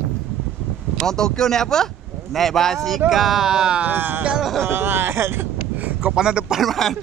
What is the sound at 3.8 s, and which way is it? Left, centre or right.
Speech, right.